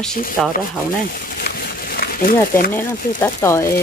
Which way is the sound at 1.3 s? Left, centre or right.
Left.